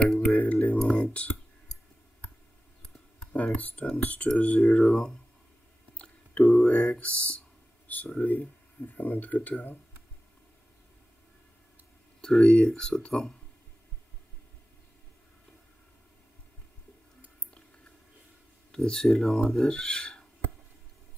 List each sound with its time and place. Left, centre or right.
0.3 s speech: left
0.7 s speech: centre
1.0 s speech: left
1.7 s clicking: centre
3.3 s speech: left
5.9 s a sound: left
8.2 s speech: left
12.2 s speech: centre
18.7 s speech: centre